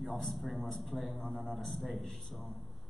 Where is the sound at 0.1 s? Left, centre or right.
Centre.